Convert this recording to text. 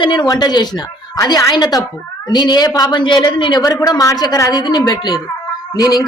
నేను వంట చేసిన, అది ఆయన తప్పు. నేను ఏ పాపం చేయలేదు. నేను ఎవరు కూడా మార్చకర అది ఇది నేను పెట్టలేదు. నేను ఇంకా.